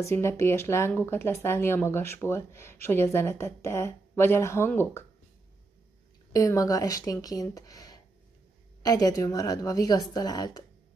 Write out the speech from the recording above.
Az ünnepélyes lángokat leszállni a magasból, s hogy a zene tette, vagy a hangok? Ő maga esténként egyedül maradva vigaszt talált.